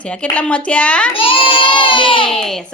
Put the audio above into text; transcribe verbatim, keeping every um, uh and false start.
થયા. કેટલા મ થયા? બે.